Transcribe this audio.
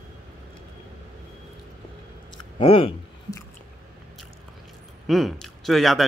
这个鸭蛋。